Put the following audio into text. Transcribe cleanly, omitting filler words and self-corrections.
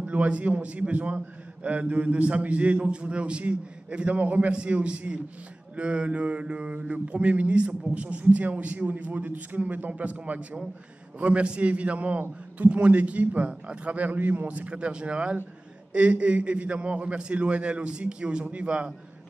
De loisirs ont aussi besoin de s'amuser. Donc je voudrais aussi évidemment remercier aussi le Premier ministre pour son soutien aussi au niveau de tout ce que nous mettons en place comme action. Remercier évidemment toute mon équipe, à travers lui mon secrétaire général, et évidemment remercier l'ONL aussi qui aujourd'hui va